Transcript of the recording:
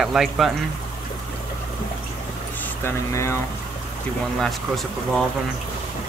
That like button. Stunning male. Do one last close-up of all of them.